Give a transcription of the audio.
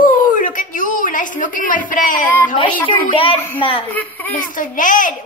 Ooh, look at you. Nice looking, my friend. How are you Mr. Dead Man. Mr. Dead.